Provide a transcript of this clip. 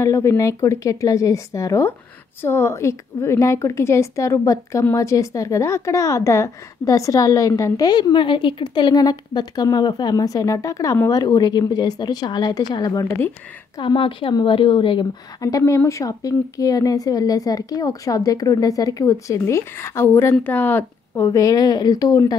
వినాయకుడికి ఎట్లా చేస్తారో, సో వినాయకుడికి చేస్తారు, బతుకమ్మ చేస్తారు కదా. అక్కడ దసరాలో ఏంటంటే ఇక్కడ తెలంగాణ బతుకమ్మ ఫేమస్ అయినట్టు అక్కడ అమ్మవారి ఊరేగింపు చేస్తారు. చాలా అయితే చాలా బాగుంటుంది కామాక్షి అమ్మవారి ఊరేగింపు. అంటే మేము షాపింగ్కి అనేసి వెళ్ళేసరికి ఒక షాప్ దగ్గర ఉండేసరికి వచ్చింది. ఆ ఊరంతా వేరే వెళ్తూ ఉంటుంది.